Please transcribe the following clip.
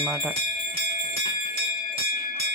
అనమాట.